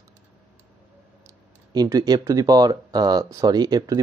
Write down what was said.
Into f to the power, sorry, f to the